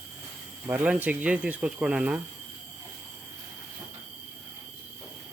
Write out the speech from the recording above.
బర్రెలను చెక్ చేసి తీసుకొచ్చుకోండి అన్న.